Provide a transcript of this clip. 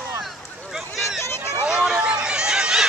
Go get it!